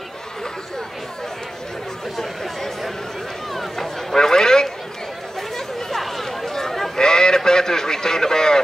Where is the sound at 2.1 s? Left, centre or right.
Centre.